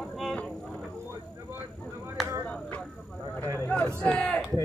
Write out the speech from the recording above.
Again, number 6.